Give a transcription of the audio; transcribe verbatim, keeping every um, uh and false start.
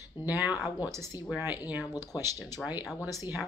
Now I want to see where I am with questions, right? I wanna see how